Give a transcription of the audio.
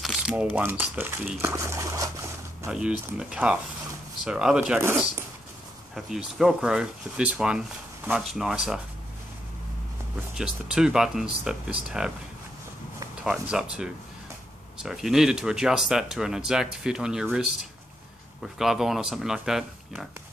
The small ones that are used in the cuff. So other jackets have used Velcro, but this one much nicer with just the two buttons that this tab tightens up to. So if you needed to adjust that to an exact fit on your wrist with glove on or something like that, you know,